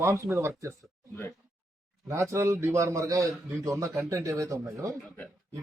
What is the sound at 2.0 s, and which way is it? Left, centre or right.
A man's voice, right.